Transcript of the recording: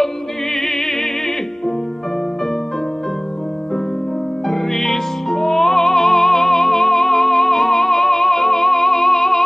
Rispondi.